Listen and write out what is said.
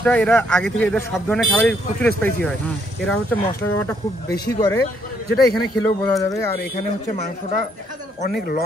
এরা আগে থেকে এদের সব ধরনের খাবারই প্রচুর স্পাইসি হয়। এরা হচ্ছে মশলা ব্যবহারটা খুব বেশি করে, যেটা এখানে খেলেও বোঝা যাবে। আর এখানে হচ্ছে মাংসটা অনেক।